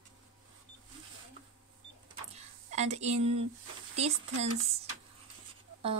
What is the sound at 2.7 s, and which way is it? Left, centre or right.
Speech, centre.